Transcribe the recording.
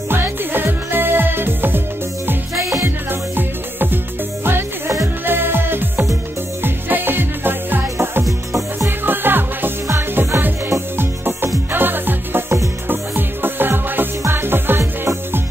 N'hweti herile, hi yini la mutini? N'hweti herile, hi yini la kaya? Masiku lawa i ximanjhemanjhe, na vavasati va tirha. Masiku lawa i ximanjhemanjhe.